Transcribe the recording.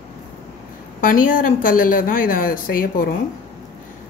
பணியாரம் கல்லில் தான் இதை செய்ய போகிறோம்.